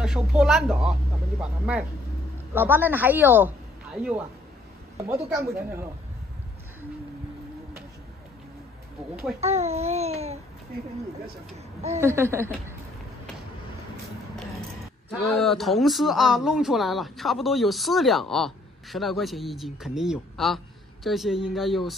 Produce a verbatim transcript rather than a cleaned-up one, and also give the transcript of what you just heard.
收破烂的啊，咱们就把它卖了。老爸那里还有，还有啊，什么都干不成。不会。这个铜丝啊，弄出来了，差不多有四两啊，十来块钱一斤，肯定有啊。这些应该有。